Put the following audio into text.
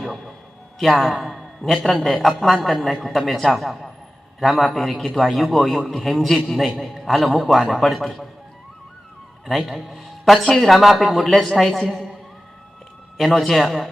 ત્યાં નેત્રંદે અપમાન કરી નાખ્યું, તમે જાઓ. રામાપીરે કીધું આ યુગો યુગથી હેમજીત નહીં, હાલો મૂકો આને પડતી. રાઈટ. પછી રામાપીર મુડલેસ થાય છે. એનો જે